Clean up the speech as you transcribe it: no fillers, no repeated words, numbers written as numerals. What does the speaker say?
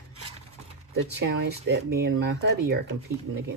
The challenge that me and my hubby are competing against.